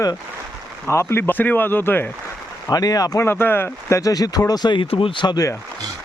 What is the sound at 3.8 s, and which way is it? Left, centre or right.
Speech, left.